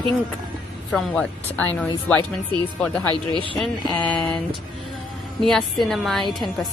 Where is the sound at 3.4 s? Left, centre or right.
Right.